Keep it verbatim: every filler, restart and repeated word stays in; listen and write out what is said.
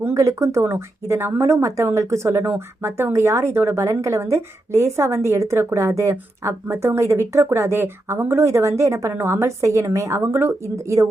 உங்களுக்கும் தோணும், இதை நம்மளும் மற்றவங்களுக்கு சொல்லணும், மற்றவங்க யாரும் இதோட பலன்களை வந்து லேசாக வந்து எடுத்துடக்கூடாது, அப் மற்றவங்க இதை விட்டுறக்கூடாதே, அவங்களும் இதை வந்து என்ன பண்ணணும், அமல் செய்யணுமே, அவங்களும் இந்த இதை.